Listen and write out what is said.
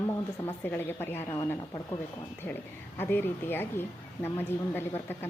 ನಮ್ಮ ಒಂದು ಸಮಸ್ಯೆಗಳಿಗೆ ಪರಿಹಾರವನ್ನು ನಾವು ಪಡ್ಕೋಬೇಕು ಅಂಥೇಳಿ. ಅದೇ ರೀತಿಯಾಗಿ ನಮ್ಮ ಜೀವನದಲ್ಲಿ ಬರ್ತಕ್ಕಂಥ.